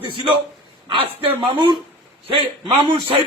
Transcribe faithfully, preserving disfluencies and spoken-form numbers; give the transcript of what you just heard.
ছিল। আজকে মামুন, সেই মামুন সাহেব।